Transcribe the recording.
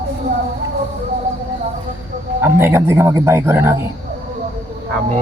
আপনি এখান থেকে আমাকে বাই করেন আগে। আমি।